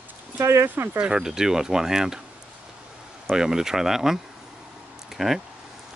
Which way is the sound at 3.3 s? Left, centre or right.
Centre.